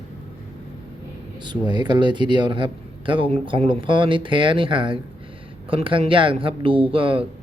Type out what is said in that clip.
สวยกันเลยทีเดียวนะครับ ถ้าของหลวงพ่อนี่แท้นี่หา ค่อนข้างยากนะครับ ดูก็